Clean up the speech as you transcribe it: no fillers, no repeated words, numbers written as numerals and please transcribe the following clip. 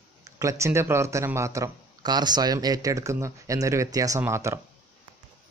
ക്ലച്ചിന്റെ പ്രവർത്തനം മാത്രം കാർ സ്വയം ഏറ്റെടുക്കുന്നു എന്നൊരു വ്യത്യാസം മാത്രം.